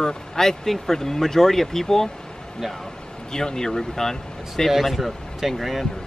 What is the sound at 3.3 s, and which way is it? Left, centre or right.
Speech, centre.